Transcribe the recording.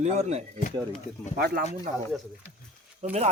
नाही, याच्यावर इथेच. फार लांबून.